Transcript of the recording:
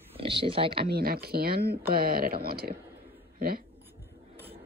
She's like, I mean, I can, but I don't want to. Okay?